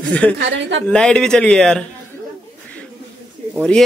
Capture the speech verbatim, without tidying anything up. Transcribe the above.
Light भी चली है यार। और ये।